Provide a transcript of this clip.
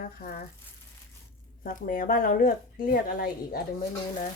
นะคะ ฟักแมวบ้านเราเรียกอะไรอีกอ่ะดึงไม่รู้นะ